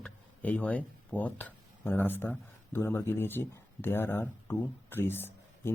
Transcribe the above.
এই হয় পথ মানে রাস্তা। 2 নম্বর কী লিখেছি? There are two trees in.